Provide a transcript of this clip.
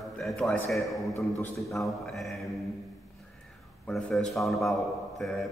Delighted to get it all done and dusted now. When I first found about the